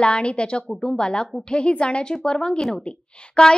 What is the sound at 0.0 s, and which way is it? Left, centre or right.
Speech, left.